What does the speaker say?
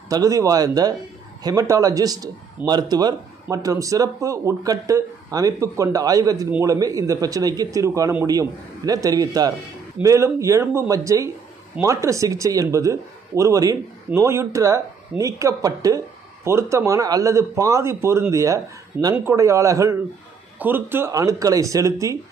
தகுதி வாய்ந்த ஹெமட்டாலஜிஸ்ட் மருத்துவர் மற்றும் சிறப்பு உட்கட்டு அமைப்பு கொண்ட ஆய்வகத்தின் மூலமே இந்த பிரச்சனைக்கு தீர்வு காண முடியும் என தெரிவித்தார். மேலும் எலும்பு மஜ்ஜை மாற்று சிகிச்சை என்பது ஒருவரின் நோயுற்ற நீக்கப்பட்டு பொருத்தமான அல்லது பாதி பொருந்திய நன்கொடையாளர்கள் குருத்து அணுக்களை செலுத்தி.